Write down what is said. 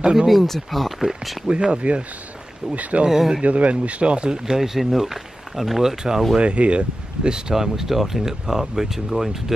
Have you been to Parkbridge? We have, yes. But we started at the other end. We started at Daisy Nook and worked our way here. This time we're starting at Parkbridge and going to